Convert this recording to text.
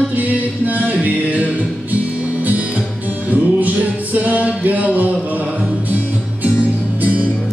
Смотреть наверх, кружится голова.